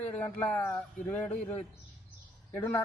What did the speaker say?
7:27, 27:30.